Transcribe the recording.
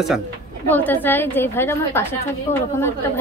চান? বলতে চাই যে ভাইরা আমার পাশে থাকবো ওরকম একটা।